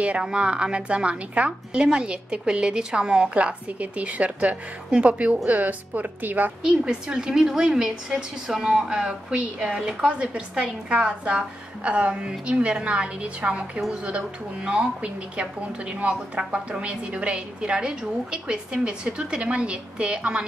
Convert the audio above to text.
Ma a mezza manica, le magliette, quelle diciamo classiche, t-shirt un po' più sportiva. In questi ultimi due invece ci sono qui le cose per stare in casa invernali, diciamo, che uso d'autunno, quindi che appunto di nuovo tra 4 mesi dovrei ritirare giù, e queste invece tutte le magliette a maniche.